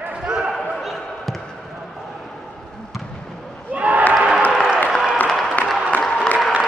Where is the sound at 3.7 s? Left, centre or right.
Right.